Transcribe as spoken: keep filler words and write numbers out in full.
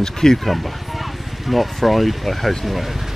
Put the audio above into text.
Cucumber. Not fried, I hasten to add.